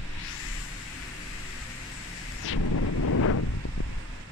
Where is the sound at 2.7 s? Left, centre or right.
Left.